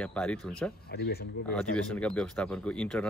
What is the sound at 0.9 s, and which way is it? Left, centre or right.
Speech, left.